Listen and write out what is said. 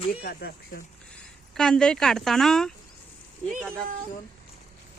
एखादा क्षण. कांदे काढताना. एखादा क्षण.